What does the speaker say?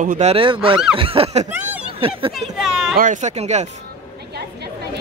Who that is, but No, you can't say that. All right, second guess. I guess my name.